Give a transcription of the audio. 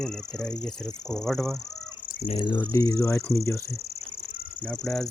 અને અત્યારે આવી ગયા છે રસકો વાઢવા. ને જો દી જો આથમી ગયો છે. ને આપણે આજ.